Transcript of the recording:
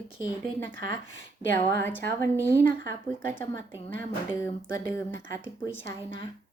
UK ด้วยนะคะ เดี๋ยวเช้าวันนี้นะคะ ปุ้ยก็จะมาแต่งหน้าเหมือนเดิมตัวเดิมนะคะ ที่ปุ้ยใช้นะ